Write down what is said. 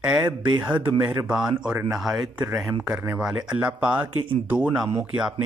ए बेहद मेहरबान और नहायत रहम करने वाले। अल्लाह पाक के इन दो नामों की आपने।